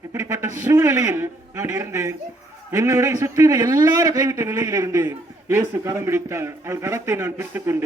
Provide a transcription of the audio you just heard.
இப்படிப்பட்ட சூழ்நிலையில் நான் இருந்தேன். என்னுடைய சுற்றி எல்லாரும் கைவிட்ட நிலையில் இருந்தேன். இயேசு கரம் பிடித்தார். அவர் கரத்தை நான் பிடித்துக் கொண்டு.